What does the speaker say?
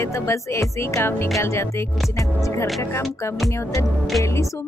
तो बस ऐसे ही काम निकल जाते हैं, कुछ ना कुछ घर का काम कम ही नहीं होता। डेली सुबह।